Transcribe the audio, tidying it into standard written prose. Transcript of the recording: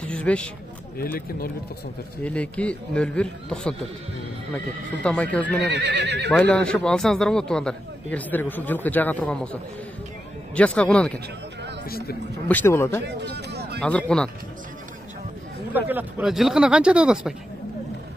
105. 52 01 94. 52 01 94. Мынакей, Султан байкебиз менен байланышып алсаңыздар болот, туугандар. Эгер сиздерге ушул жылкы жага турган болсо. Жаска кунан экен. Бышты. Бышты болот, э? Азыр кунан. Жылкыны канча деп атасыз, байке?